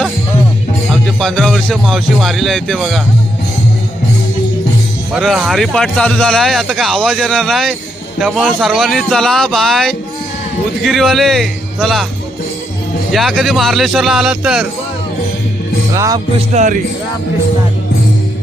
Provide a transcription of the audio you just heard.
आमचे 15 वर्ष मावशी वारीला येते बघा. बरं, हरिपाठ चालू झालाय, आता काय आवाज येणार नाही, त्यामुळे सर्वांनी चला बाय. उदगिरीवाले चला, या कधी मार्लेश्वरला आलात तर. रामकृष्ण हरी. रामकृष्ण.